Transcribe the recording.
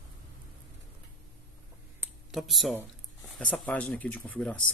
Então, pessoal, essa página aqui de configuração.